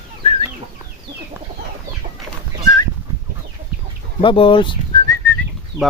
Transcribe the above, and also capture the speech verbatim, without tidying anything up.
Bubbles.